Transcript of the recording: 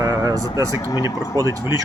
За те, скільки мені приходить в лічку.